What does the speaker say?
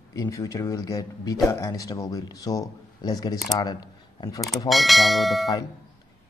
In future we will get beta and stable build. So let's get it started. And first of all, download the file.